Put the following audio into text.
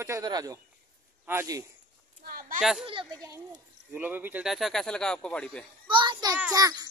बच्चे इधर आ जाओ। हाँ जी, क्या झूलों पे जाएंगे? झूलों पे भी चलते हैं। अच्छा, कैसा लगा आपको पहाड़ी पे? बहुत अच्छा।